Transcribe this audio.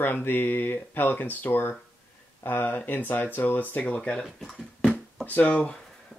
From the Pelican store inside, so let's take a look at it. So